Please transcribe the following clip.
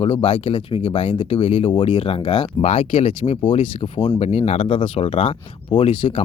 பாக்கியலட்சுமிக்கு பயந்துட்டு வெளியில் ஓடிடுறாங்க. பாக்கியலட்சுமி போலீஸுக்கு ஃபோன் பண்ணி நடந்ததை சொல்கிறான். போலீஸு.